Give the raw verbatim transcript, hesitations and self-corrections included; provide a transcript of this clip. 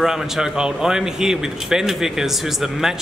Ramen Chokehold. I'm here with Ben Vickers, who's the match